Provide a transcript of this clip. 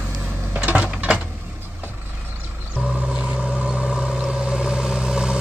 (no speech)